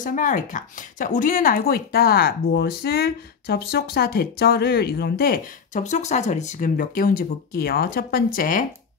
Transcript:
America. 자, 우리는 알고 있다. 무엇을? 접속사 that절을. 이런데 접속사절이 지금 몇 개 온지 볼게요. 첫 번째.